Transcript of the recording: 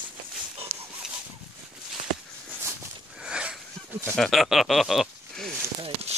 There's the tank.